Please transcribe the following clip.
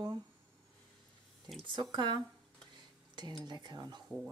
Den Zucker, den leckeren hohen.